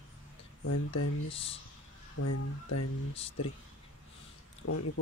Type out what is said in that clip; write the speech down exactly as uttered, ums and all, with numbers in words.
one times one times three. Kung ipo